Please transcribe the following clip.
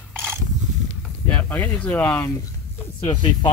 Yeah, I get you to sort of be.